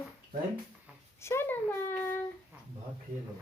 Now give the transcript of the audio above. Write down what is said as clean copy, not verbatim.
তাই? সোনা মা। ভাত খেয়ে।